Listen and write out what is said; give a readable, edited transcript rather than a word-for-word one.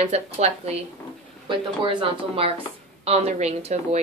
Lines up correctly with the horizontal marks on the ring to avoid.